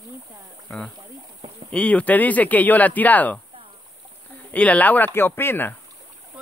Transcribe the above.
Ah. Y usted dice que yo la he tirado. ¿Y la Laura qué opina?